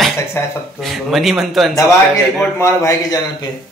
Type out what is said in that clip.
Subscribe सब तुम करो। मनी मन तो दबा के रिपोर्ट मारो भाई के चैनल पे।